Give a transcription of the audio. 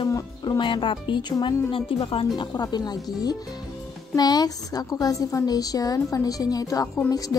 Lumayan rapi, cuman nanti bakalan aku rapin lagi. Next, aku kasih foundation. Foundationnya itu aku mix.